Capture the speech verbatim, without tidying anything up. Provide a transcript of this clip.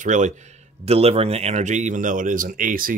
Really delivering the energy, even though it is an A C.